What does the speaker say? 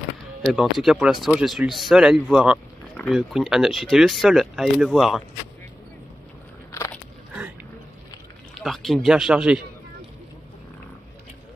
Eh ben, en tout cas, pour l'instant, je suis le seul à aller le voir. Hein. Le Queen Anne, j'étais le seul à aller le voir. Parking bien chargé.